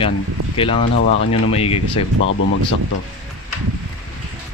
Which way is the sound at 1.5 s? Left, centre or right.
Centre.